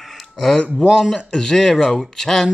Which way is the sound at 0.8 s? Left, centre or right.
Centre.